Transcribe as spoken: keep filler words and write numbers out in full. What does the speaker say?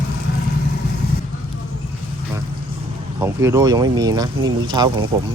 มา ของพี่โดยังไม่มีนะ นี่มื้อเช้าของผม